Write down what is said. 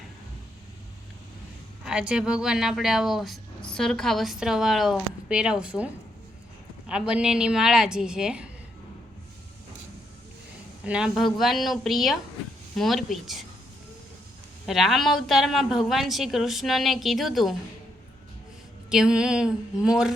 આજે ભગવાન આપણે આવો સરખા વસ્ત્રવાળો પહેરાવશું. આ બંનેની માળાજી છે અને આ ભગવાનનું પ્રિય મોરપીંછ. રામ અવતારમાં ભગવાન શ્રી કૃષ્ણને કીધું હતું કે હું મોર.